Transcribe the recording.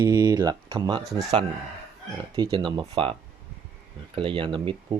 มีหลักธรรมะสั้นๆที่จะนำมาฝาก กัลยาณมิตรผู้